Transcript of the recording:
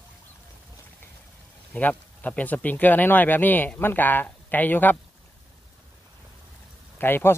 นี่ครับ ถ้าเป็นสปริงเกอร์น้อยๆ แบบนี้ มันกะไกลอยู่ครับ ไกลพอ